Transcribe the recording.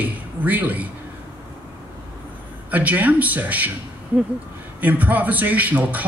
Really a jam session, improvisational.